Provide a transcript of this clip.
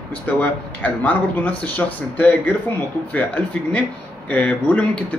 مستواه حلو. معانا برضو نفس الشخص انتاج جرفون مطلوب فيها 1000 جنيه، بيقول لي ممكن.